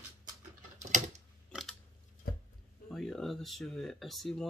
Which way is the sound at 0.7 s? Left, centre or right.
Right.